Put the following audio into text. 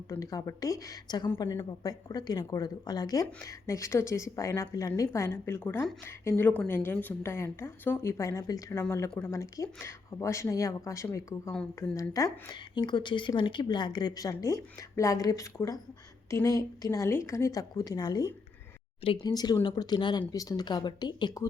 ఉంటుంది కాబట్టి సగం పండిన పప్పాయి కూడా తినకూడదు. అలాగే నెక్స్ట్ వచ్చేసి పైనాపిల్ అండి. పైనాపిల్ కూడా ఇందులో కొన్ని ఎంజైమ్స్ ఉంటాయంట. సో ఈ పైనాపిల్ తినడం వల్ల కూడా మనకి అబార్షన్ అయ్యే అవకాశం ఎక్కువగా ఉంటుందంట. ఇంకొచ్చేసి మనకి బ్లాక్ గ్రేప్స్ అండి. బ్లాక్ గ్రేప్స్ కూడా తినాలి, కానీ తక్కువ తినాలి. ప్రెగ్నెన్సీలో ఉన్నప్పుడు తినాలనిపిస్తుంది కాబట్టి ఎక్కువ.